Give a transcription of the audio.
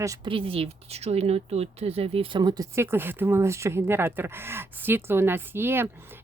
Шпризів. Щойно тут завівся мотоцикл, я думала, що генератор. Світло у нас є.